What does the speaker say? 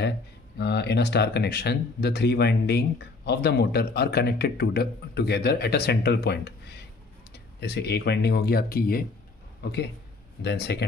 In a star connection the three winding of the motor are connected together at a central point. जैसे एक winding होगी आपकी ये, okay, then second.